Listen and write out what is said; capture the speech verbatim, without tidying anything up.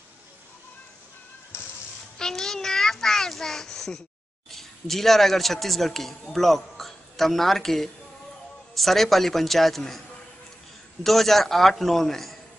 जिला रायगढ़ छत्तीसगढ़ के ब्लॉक तमनार के सरेपाली पंचायत में दो हज़ार आठ नौ में।